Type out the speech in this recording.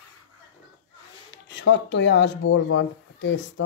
És 6 tojásból van a tészta.